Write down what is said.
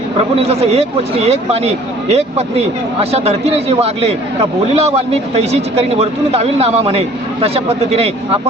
प्रभूने जसं एक वचनी, एक बाणी, एक पत्नी अशा धर्तीने जे वागले का बोलीला वाल्मिक तैशीची करीन वरतून दावील नामा म्हणे, तशा पद्धतीने आपण.